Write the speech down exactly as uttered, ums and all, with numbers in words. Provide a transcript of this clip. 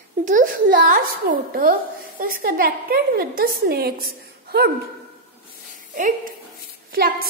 This large motor is connected with the snake's hood. It flexes.